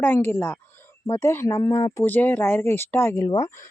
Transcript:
ಬಿಡೋಂಗಿಲ್ಲ. ಮತ್ತು ನಮ್ಮ ಪೂಜೆ ರಾಯರಿಗೆ ಇಷ್ಟ ಆಗಿಲ್ವ.